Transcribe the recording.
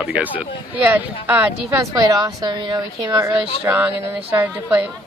You guys did. Yeah, defense played awesome. You know, we came out really strong, and then they started to play.